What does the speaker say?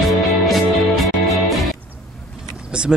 بسم.